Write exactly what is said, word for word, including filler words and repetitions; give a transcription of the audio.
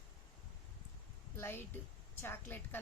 Light chocolate colour.